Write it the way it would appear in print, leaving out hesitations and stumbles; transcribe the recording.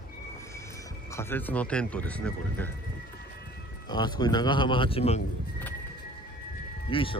仮設のテントですね、これね。あそこに長浜八幡宮。由緒。